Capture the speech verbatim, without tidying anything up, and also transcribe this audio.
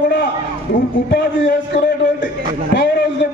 కూడా ఉ- ఉపాధి చేసుకునేటువంటి పవర్ హౌస్.